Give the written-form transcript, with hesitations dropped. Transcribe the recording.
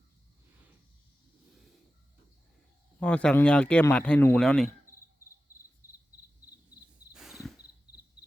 พ่อสั่งยาแก้หมัดให้หนูแล้วนี่